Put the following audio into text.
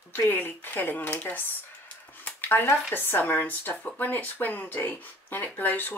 really killing me, this. I love the summer and stuff, but when it's windy and it blows all